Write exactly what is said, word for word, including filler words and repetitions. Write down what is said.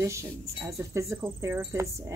As a physical therapist.